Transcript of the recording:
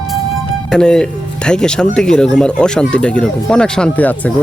এখানে থাইকে শান্তি কিরকম আর অশান্তিটা কিরকম? অনেক শান্তি আছে।